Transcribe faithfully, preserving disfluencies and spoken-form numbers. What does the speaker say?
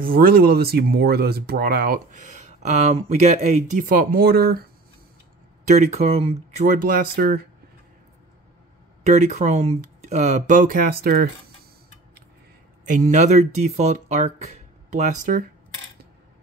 Really would love to see more of those brought out. Um, we got a default mortar, Dirty Chrome Droid Blaster, Dirty Chrome uh, Bowcaster, another default Arc Blaster,